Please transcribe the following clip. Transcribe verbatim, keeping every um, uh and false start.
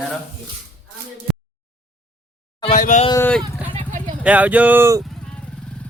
Bye bye, એ આવજો.